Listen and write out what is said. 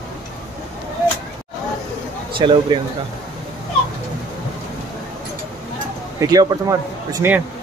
चलो प्रियंका, देख लिया ऊपर सामान, कुछ नहीं है।